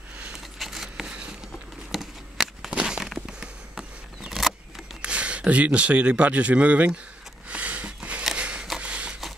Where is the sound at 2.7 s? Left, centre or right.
Centre.